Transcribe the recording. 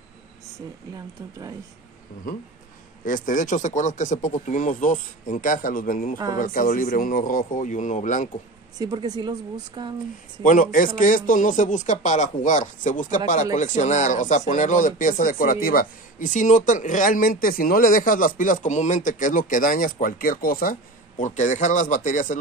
Sí, Learn to Drive. De hecho, ¿se acuerdan que hace poco tuvimos dos en caja? Los vendimos por Mercado Libre, uno rojo y uno blanco. Sí, porque sí los buscan. Sí. Bueno, es que esto no se busca para jugar, se busca para coleccionar, o sea, ponerlo de pieza decorativa. Y si no, realmente, si no le dejas las pilas comúnmente, que es lo que dañas cualquier cosa, porque dejar las baterías es